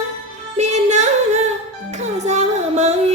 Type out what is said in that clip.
မင်းနာကခစားပါမောင်။